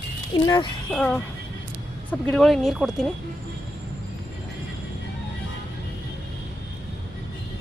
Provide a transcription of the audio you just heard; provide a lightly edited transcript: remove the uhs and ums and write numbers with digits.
ಇನ್ನು ಸ್ವಲ್ಪ ಗಿಡಗಳಿಗೆ ನೀರು ಕೊಡ್ತೀನಿ.